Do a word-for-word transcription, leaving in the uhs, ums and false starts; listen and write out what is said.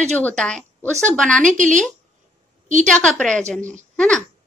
जो होता है वो सब बनाने के लिए ईटा का प्रयोजन है, है ना।